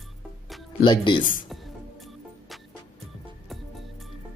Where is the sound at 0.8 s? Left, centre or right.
Centre.